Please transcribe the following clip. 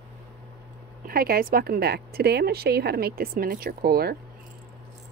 Hi guys, welcome back. Today I'm going to show you how to make this miniature cooler.